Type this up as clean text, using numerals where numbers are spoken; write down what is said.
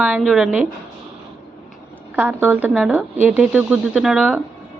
ఆయన చూడండి కారు తోలుతున్నాడు, ఎటు ఎటు గుద్దుతున్నాడో.